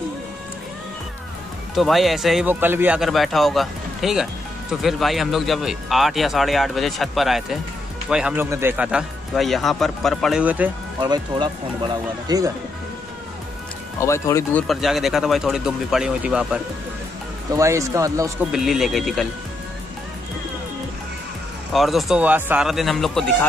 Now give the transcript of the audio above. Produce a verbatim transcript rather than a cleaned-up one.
तो भाई ऐसे ही वो कल भी आकर बैठा होगा, ठीक है। तो फिर भाई हम लोग जब आठ या साढ़े आठ बजे छत पर आए थे तो भाई हम लोग ने देखा था भाई यहाँ पर पर पड़े हुए थे और भाई थोड़ा खून पड़ा हुआ था, ठीक है। और भाई थोड़ी दूर पर जाके देखा तो भाई थोड़ी दुम भी पड़ी हुई थी वहाँ पर। तो भाई इसका मतलब उसको बिल्ली ले गई थी कल। और दोस्तों वो आज सारा दिन हम लोग को दिखा।